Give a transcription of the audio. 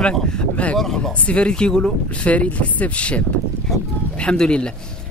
معاك. مرحبا. السي فريد كيقولوا الفريد الكساب الشاب. الحمد لله.